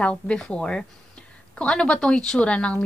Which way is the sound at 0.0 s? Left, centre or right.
Left.